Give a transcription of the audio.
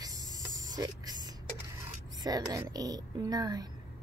6, 7, 8, 9.